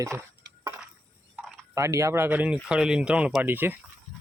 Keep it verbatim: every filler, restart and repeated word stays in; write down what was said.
પાડી આપણા ઘરની ખડેલીની ત્રણ પાડી છે.